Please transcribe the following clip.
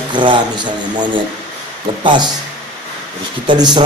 Kera misalnya, monyet, lepas. Terus kita diserang.